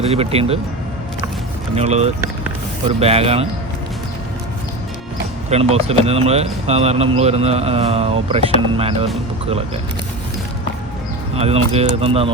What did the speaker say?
ഒരു പെട്ടിയുണ്ട്. പിന്നെയുള്ളത് ഒരു ബാഗാണ്. ഇത്രയാണ് ബോക്സിൽ. പിന്നെ നമ്മൾ സാധാരണ നമ്മൾ വരുന്ന ഓപ്പറേഷൻ മാനുവൽ ബുക്കുകളൊക്കെ. ആദ്യം നമുക്ക് ഇതെന്താണെന്ന്.